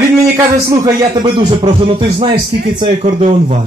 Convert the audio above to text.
Він мені каже: слухай, я тебе дуже прошу, ну ти ж знаєш, скільки цей акордеон важить.